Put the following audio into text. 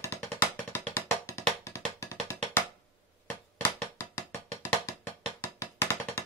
(no speech)